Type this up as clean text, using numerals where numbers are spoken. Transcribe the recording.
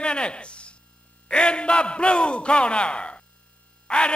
Minutes. In the blue corner, at